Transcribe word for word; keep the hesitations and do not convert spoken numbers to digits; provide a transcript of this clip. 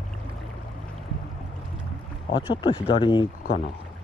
あ、ちょっと左に行くかな。